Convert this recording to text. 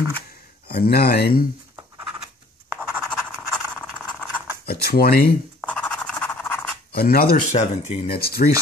A 9, a 20, another 17. That's 3